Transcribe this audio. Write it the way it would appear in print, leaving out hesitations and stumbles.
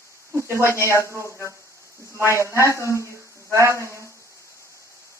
Сьогодні я зроблю з майонезом їх, зеленю.